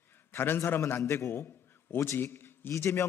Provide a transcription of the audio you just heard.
다른 사람은 안 되고 오직 이재명.